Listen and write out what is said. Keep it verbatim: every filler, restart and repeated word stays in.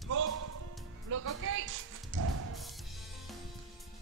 Blok. Blok, oké.